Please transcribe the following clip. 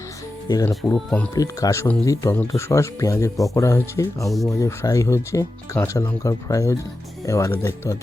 এখানে পুরো complete kasundi, tomato sauce, পেঁয়াজের পকোড়া হয়েছে, আঙুল মাছের ফ্রাই হয়েছে, কাঁচা লঙ্কার ফ্রাই হয়েছে। এবারে দেখতে পাচ্ছি।